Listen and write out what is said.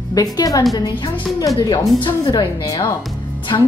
맵게 만드는 향신료들이 엄청 들어있네요.